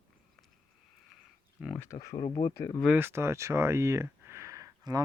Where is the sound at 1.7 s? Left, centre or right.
Left.